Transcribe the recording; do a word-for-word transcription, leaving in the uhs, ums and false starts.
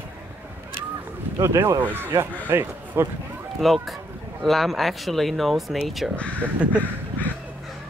Oh, daylilies. Yeah. Hey, look. Look, Lam actually knows nature.